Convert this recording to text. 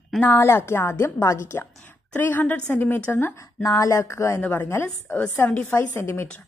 നാലാക്കി ആദ്യം ഭാഗിക്കുക. 300 സെന്റിമീറ്ററിന് നാലാക്കുക എന്ന് പറഞ്ഞാൽ 75 സെന്റിമീറ്റർ.